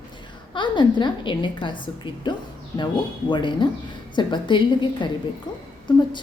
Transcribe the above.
ಆ ನಂತರ ಎಣ್ಣೆ ಕಾಸೋಕ್ಕಿಟ್ಟು ನಾವು ವಡೆನ ಸ್ವಲ್ಪ ತೆಳ್ಳಗೆ ಕರಿಬೇಕು. ತುಂಬ.